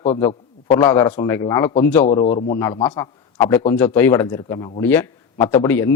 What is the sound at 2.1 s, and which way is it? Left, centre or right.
Speech, left.